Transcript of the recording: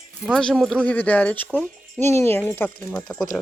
Важимо друге відеречко. Ні-ні-ні, не так тримати, так от.